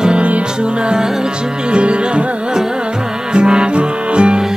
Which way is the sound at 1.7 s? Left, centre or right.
Right.